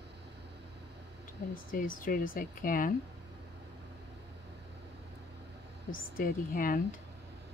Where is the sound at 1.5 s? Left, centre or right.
Left.